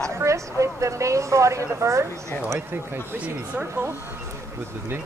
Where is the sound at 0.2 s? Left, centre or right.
Right.